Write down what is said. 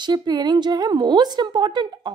Sheep rearing जो है most important.